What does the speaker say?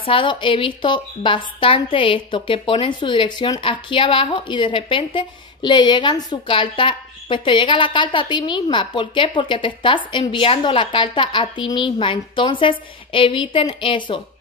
He visto bastante esto, que ponen su dirección aquí abajo y de repente le llegan su carta, pues te llega la carta a ti misma. ¿Por qué? Porque te estás enviando la carta a ti misma. Entonces eviten eso.